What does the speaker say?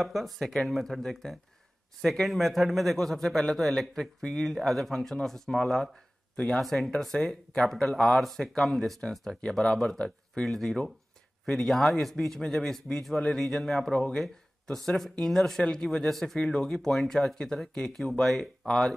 आपका second method देखते हैं। सेकेंड मेथड में देखो, सबसे पहले तो electric field as a function of small r, तो यहाँ सेंटर से कैपिटल आर से कम डिस्टेंस तक या बराबर तक फील्ड जीरो। फिर यहाँ इस बीच में, जब इस बीच वाले रीजन में आप रहोगे तो सिर्फ इनर शेल की वजह से फील्ड होगी पॉइंट चार्ज की तरह, KQ by R।